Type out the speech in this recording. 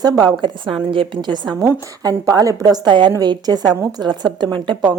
బాబుకైతే స్నానం చేయించేసాము. అండ్ పాలు ఎప్పుడు వస్తాయని వెయిట్ చేసాము. రథసప్తమి అంటే.